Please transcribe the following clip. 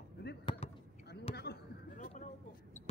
Hindi, ano muna ako? Dalawa pala upo.